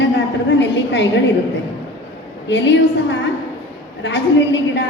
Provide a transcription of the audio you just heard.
ಗಾತ್ರದ ನೆಲ್ಲಿಕಾಯಿಗಳಿರುತ್ತೆ. ಎಲೆಯೂ ಸಹ ರಾಜನೆಲ್ಲಿ ಗಿಡ.